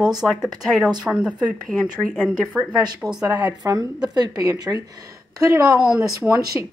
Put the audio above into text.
Like the potatoes from the food pantry and different vegetables that I had from the food pantry. Put it all on this one sheet.